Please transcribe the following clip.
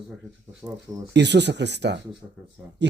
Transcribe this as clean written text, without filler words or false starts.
Що ти послав свого Сина Ісуса Христа. Ісуса Христа. І